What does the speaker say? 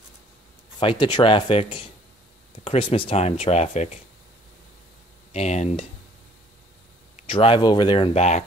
Fight the traffic, the Christmas time traffic, and drive over there and back.